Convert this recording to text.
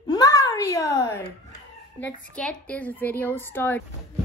Mario! Let's get this video started.